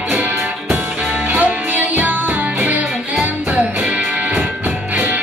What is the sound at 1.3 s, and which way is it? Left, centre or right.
Music, right.